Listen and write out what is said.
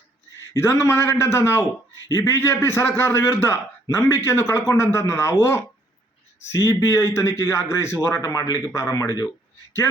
ಇದನ್ನು ಮನಗಂಡಂತ ನಾವು, ಈ ಬಿಜೆಪಿ ಸರ್ಕಾರದ ವಿರುದ್ಧ ನಂಬಿಕೆಯನ್ನು ಕಳ್ಕೊಂಡಂತ ನಾವು ಸಿಬಿಐ ತನಿಖೆಗೆ ಆಗ್ರಹಿಸಿ ಹೋರಾಟ ಮಾಡಲಿಕ್ಕೆ ಪ್ರಾರಂಭ ಮಾಡಿದೆವು.